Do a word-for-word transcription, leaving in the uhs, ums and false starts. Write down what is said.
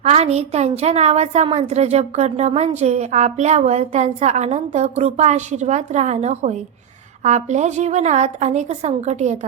आणि त्यांच्या नावाचा मंत्र जप करणं म्हणजे आपल्यावर त्यांचा अनंत कृपा आशीर्वाद राहणं होय. आपल्या जीवनात अनेक संकट येतात.